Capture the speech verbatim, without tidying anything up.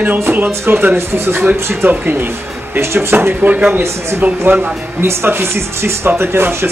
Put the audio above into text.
Slovenského tenistu se svojí přítelkyní. Ještě před několika měsíci byl kolem místa tisíc tři sta, teď je na šest.